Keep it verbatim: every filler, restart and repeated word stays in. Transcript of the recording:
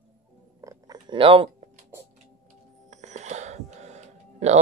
No. No.